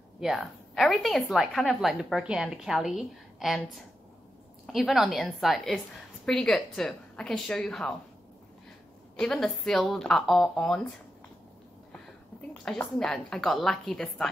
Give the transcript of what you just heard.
Yeah, everything is like kind of like the Birkin and the Kelly, and even on the inside it's pretty good too. I can show you how. Even the seals are all on. I just think that I got lucky this time.